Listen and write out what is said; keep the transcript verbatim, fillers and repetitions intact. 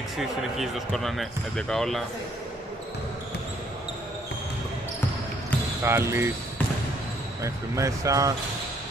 Συνεχίζει το σκορ να είναι έντεκα όλα. Μιχάλης μέχρι μέσα.